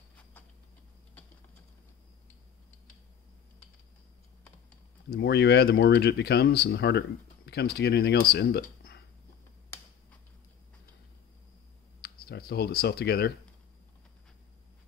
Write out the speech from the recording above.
The more you add, the more rigid it becomes, and the harder it becomes to get anything else in, but it starts to hold itself together.